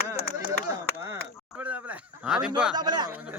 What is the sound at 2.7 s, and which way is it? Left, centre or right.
Speech, centre.